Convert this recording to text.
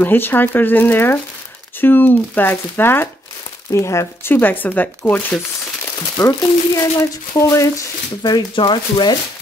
Hitchhikers in there. 2 bags of that. We have 2 bags of that gorgeous burgundy, I like to call it. A very dark red.